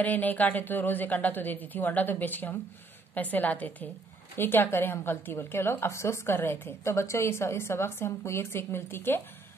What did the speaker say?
अरे नहीं काटे तो रोज एक अंडा तो देती थी, वो अंडा तो बेच के हम पैसे लाते थे, ये क्या करें हम गलती बोल के लोग अफसोस कर रहे थे। तो बच्चों, इस सबक से हमको ये सीख मिलती कि।